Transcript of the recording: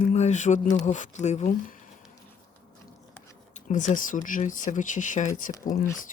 Немає жодного впливу. Засуджується, вичищається повністю.